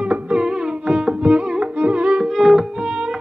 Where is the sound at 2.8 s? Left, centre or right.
Centre.